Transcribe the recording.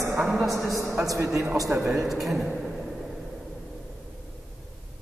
Anders ist, als wir den aus der Welt kennen.